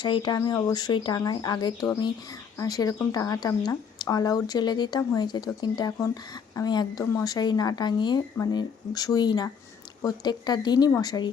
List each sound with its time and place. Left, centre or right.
0.0 s speech: centre